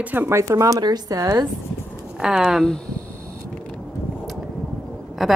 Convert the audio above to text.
My thermometer says about